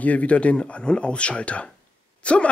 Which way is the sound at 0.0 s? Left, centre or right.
Left.